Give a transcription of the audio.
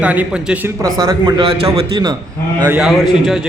आणि पंचशील प्रसारक मंडळाच्या वतीनं यावर्षीच्या.